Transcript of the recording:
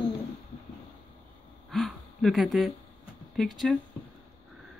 Look at the picture.